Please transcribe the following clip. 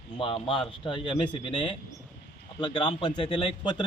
महाराष्ट्र MSCBने आपलं ग्रामपंचायतीला एक पत्र.